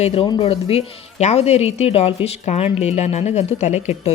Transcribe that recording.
Round ಹೊಡೆದ್ವಿ, ಯಾವುದೇ ರೀತಿ ಡಾಲ್ಫಿಶ್ ಕಾಣಲಿಲ್ಲ. ನನಗಂತೂ ತಲೆ ಕೆಟ್ಟೋಯ್ತು.